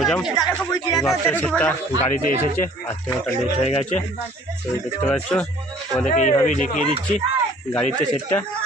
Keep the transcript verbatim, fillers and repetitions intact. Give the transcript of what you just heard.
এই মাত্র সেটটা গাড়িতে এসেছে, আসতে ওটা লেট হয়ে গেছে। তো দেখতে পাচ্ছ, তোমাদেরকে এইভাবেই দেখিয়ে দিচ্ছি গাড়িতে সেটটা।